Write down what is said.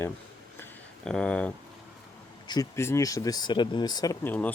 Чуть пізніше, десь середини серпня, у нас.